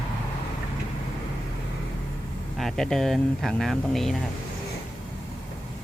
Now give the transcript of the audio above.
อาจจะเดินถังน้ำตรงนี้นะครับ